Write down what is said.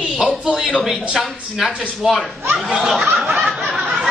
Hopefully it'll be chunks, not just water.